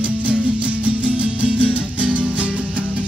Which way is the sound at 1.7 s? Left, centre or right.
Right.